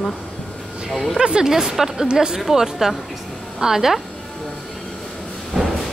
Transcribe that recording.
Просто для спорта. А, да? Да.